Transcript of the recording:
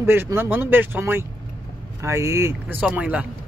Um beijo, manda um beijo pra sua mãe. Aí, cadê sua mãe lá?